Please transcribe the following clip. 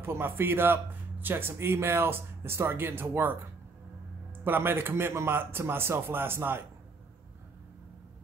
Put my feet up, check some emails, and start getting to work. But I made a commitment to myself last night.